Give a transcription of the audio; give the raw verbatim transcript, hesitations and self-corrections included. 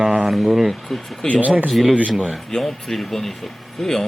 하는 거를 그렇죠. 그 지금 선생님께서 일러주신 거예요. 영업툴 일 번이죠. 그게 영업.